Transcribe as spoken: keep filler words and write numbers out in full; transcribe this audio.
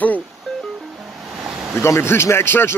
Food. We're gonna be preaching at church.